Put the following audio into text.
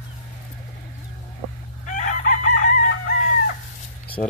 So